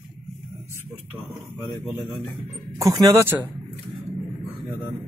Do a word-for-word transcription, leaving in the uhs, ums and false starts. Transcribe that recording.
Спортто волейбол эле ойнойм. Кухнядачы? Кухнядан.